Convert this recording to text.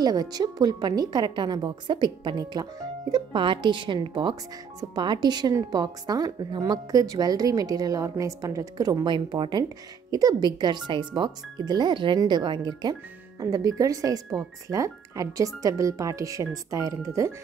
வச்சு புல் பண்ணி கரெக்டான பாக்ஸை பிக் பண்ணிக்கலாம். இது partition box. So partition box தான் நமக்கு jewellery material organise பண்ணுறதுக்கு ரொம்ப இம்பார்ட்டண்ட். இது bigger size box. இதில் ரெண்டு வாங்கியிருக்கேன். அந்த பிக்கர் சைஸ் பாக்ஸில் அட்ஜஸ்டபிள் பார்ட்டிஷன்ஸ் தான் இருந்தது.